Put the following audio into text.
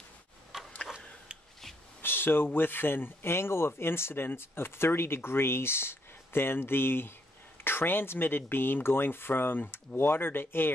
So with an angle of incidence of 30 degrees, then the transmitted beam going from water to air.